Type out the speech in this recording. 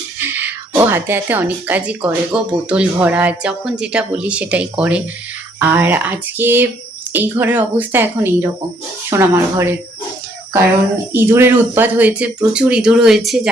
ও হাতে হাতে অনেক কাজই করে গো, বোতল ভরা, যখন যেটা বলি সেটাই করে। আর আজকে এই ঘরের অবস্থা এখন এইরকম সোনামার ঘরের, কারণ ইঁদুরের উৎপাত হয়েছে, প্রচুর ইঁদুর হয়েছে।